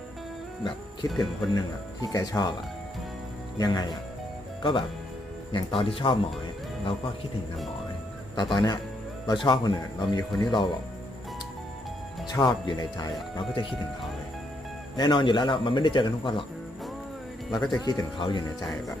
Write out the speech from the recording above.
แบบคิดถึงคนหนึ่งอะที่แกชอบอะ ยังไงอะ ก็แบบ อย่างตอนที่ชอบหมอเนี่ยเราก็คิดถึงแต่หมอแต่ตอนเนี้ยเราชอบคนอื่นเรามีคนที่เราแบบ ชอบอยู่ในใจอะเราก็จะคิดถึงเขาเลย แน่นอนอยู่แล้วเรามันไม่ได้เจอกันทุกวันหรอก เราก็จะคิดถึงเขาอยู่ในใจแบบ